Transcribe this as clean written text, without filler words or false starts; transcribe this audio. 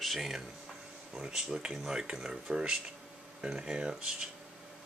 Seeing what it's looking like in the reversed enhanced.